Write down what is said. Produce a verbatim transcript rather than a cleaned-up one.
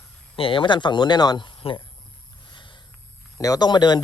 เนี่ยยังไม่ทันฝั่งนู้นแน่นอนเนี่ย เดี๋ยวต้องมาเดิน